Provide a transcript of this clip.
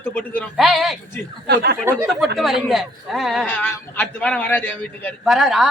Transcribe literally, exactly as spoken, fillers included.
பட்டுக்கிறோம். ஏய், ஏய், ஒத்து போட்டு வரீங்க. ஆ, ஆ. அடுத்த வாரம் வராது என் வீட்டுக்காரு. வராரா?